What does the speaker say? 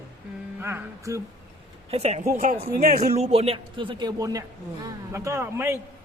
คือให้แสงพุ่งเข้าคือง่ายคือรูบนเนี่ยคือสเกลบนเนี่ย แล้วก็ไม่